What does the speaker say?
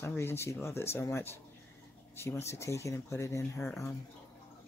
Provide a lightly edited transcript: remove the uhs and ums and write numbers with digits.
Some reason she loves it so much. She wants to take it and put it in her.